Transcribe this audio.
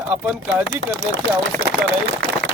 आपण काळजी करण्याची आवश्यकता नाही.